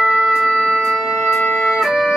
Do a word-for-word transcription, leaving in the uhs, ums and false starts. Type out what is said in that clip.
(no speech)